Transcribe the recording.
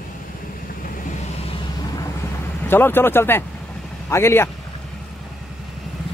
चलो चलो चलते हैं आगे लिया।